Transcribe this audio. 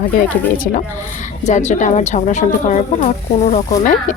আমাকে রেখে দিয়েছিল, যার জন্য আবার ঝগড়া সন্ধি করার পর আবার কোনো রকমে।